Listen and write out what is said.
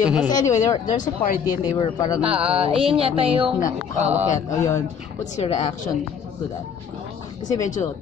Basta anyway, there's a party and they were parang Ayun yata yung hawak yata. Oh, yun. What's your reaction to that? Kasi medyo